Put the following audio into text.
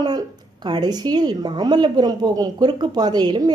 கடைசியில் மாமல்லபுரம் போகும் குறுக்கு பாதையிலும்.